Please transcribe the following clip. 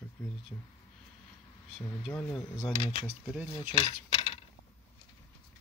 Как видите, все в идеале. Задняя часть, передняя часть.